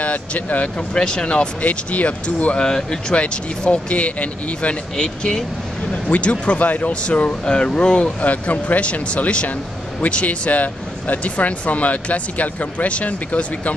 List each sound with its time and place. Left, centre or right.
0.0 s speech: left
1.6 s speech: left
2.6 s speech: centre
8.2 s speech: left